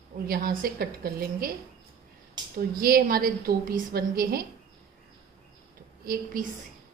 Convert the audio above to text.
और यहाँ से कट कर लेंगे। तो ये हमारे दो पीस बन गए हैं। तो एक पीस।